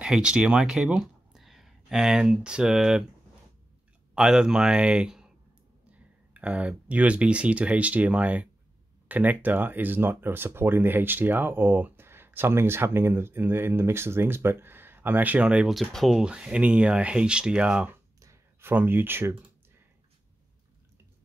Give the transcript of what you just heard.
HDMI cable, and either my USB-C to HDMI connector is not supporting the HDR, or something is happening in the mix of things, but I'm actually not able to pull any HDR from YouTube.